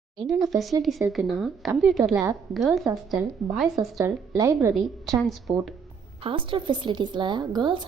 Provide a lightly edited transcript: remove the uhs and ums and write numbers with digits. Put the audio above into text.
என்னென்ன facilities இருக்குன்னா computer lab, girls hostel, boys hostel, library, transport. Hostel ஃபெசிலிட்டிஸில் girls.